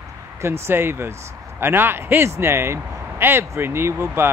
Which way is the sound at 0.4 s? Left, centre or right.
Right.